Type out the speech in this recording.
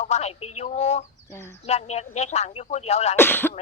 บ่ให้ไปอยู่ จ้า นั่นแม่สร้างอยู่ผู้เดียวหลัง